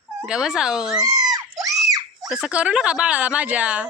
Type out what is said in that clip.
गवसाओ, तसं करू नका बाळाला माझ्या.